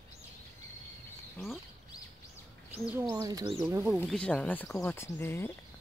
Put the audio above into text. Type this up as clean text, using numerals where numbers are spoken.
어? 중성화해서 영역을 옮기진 않았을 것 같은데.